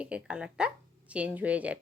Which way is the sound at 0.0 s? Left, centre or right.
Centre.